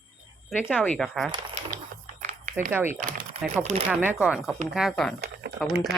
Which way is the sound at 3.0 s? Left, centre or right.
Right.